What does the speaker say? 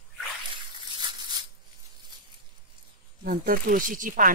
नंतर तुळशीची पाने.